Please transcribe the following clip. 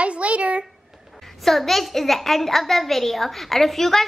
Guys later. So this is the end of the video, and if you guys